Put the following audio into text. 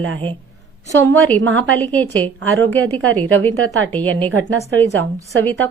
आहे. सोमवारी महापालिकेचे आरोग्य अधिकारी रवींद्र ताटे यांनी घटनास्थळी जाऊन सविता.